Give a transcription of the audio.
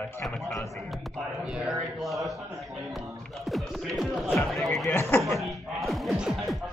Kamikaze. Yeah. What's happening again?